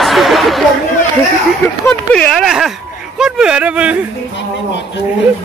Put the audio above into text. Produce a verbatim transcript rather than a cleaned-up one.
โคตรเบื่อนะโคตรเบื่อนะมึง ไม่พอหรอกคุณ